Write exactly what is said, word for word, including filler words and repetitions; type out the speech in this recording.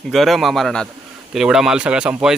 गरम अमरनाथ. तर एवढा माल सगळा संपवायचा.